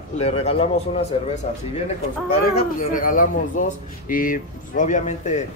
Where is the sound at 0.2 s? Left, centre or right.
Left.